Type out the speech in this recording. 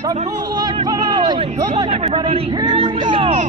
The GOOlock finale! Good luck, everybody. Here we go!